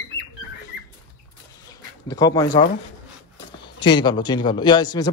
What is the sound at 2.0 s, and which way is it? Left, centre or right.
Speech, centre.